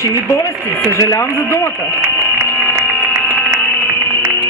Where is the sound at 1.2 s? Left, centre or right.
Left.